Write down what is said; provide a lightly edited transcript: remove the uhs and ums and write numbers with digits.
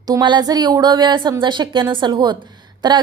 तुम्हाला जर एवढं वेळ समजा शक्य नसेल होत तर.